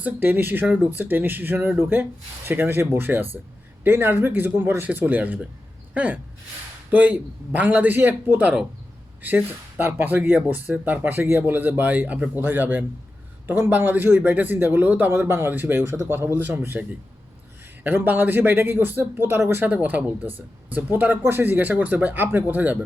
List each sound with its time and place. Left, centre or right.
0.0 s speech: right
15.8 s speech: right
17.8 s speech: right